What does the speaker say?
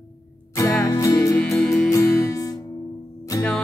Lashes. No.